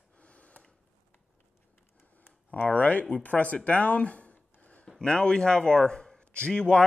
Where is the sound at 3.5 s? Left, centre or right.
Left.